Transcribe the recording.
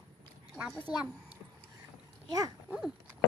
Labu siam. Ya.